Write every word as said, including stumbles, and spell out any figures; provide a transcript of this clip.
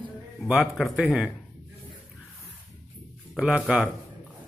बात करते हैं कलाकार।